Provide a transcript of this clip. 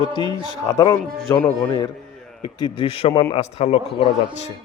প্রতি সাধারণ জনগণের একটি দৃশ্যমান আস্থা লক্ষ্য করা যাচ্ছে।